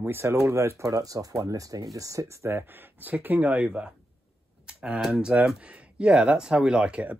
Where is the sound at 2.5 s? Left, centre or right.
Right.